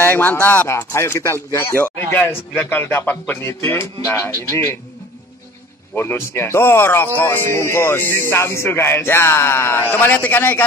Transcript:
Mantap. Nah, ayo kita lihat. Yuk. Ini guys, bila kalau dapat peniti, nah ini bonusnya. Tuh rokok sebungkus. Di Samsu guys. Ya, coba lihat ikannya, ikan.